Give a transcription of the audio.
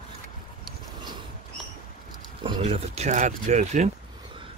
We got the card that goes in.